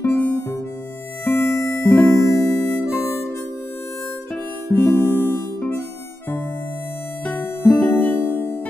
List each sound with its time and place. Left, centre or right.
0.0 s harmonica: left
1.2 s music: left
2.0 s harmonica: left
4.7 s music: left
7.2 s music: left